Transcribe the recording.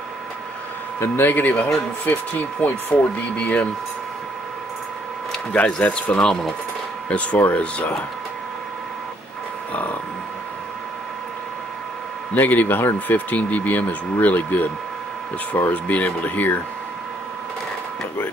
A negative 115.4 dBm. Guys, that's phenomenal as far as negative 115 dBm is really good as far as being able to hear. I'll go ahead.